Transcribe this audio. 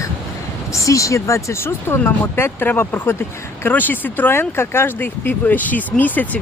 В січні 26-го нам опять треба проходити. Коротше, Сітроенка кожних 6 місяців.